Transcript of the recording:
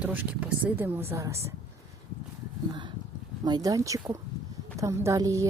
Трошки посидимо зараз на майданчику. Там далі є.